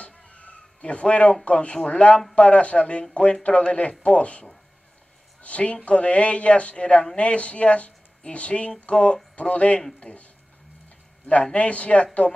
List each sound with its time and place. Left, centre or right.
0.0 s a sound: left
1.4 s a woman's voice: left
11.5 s speech: left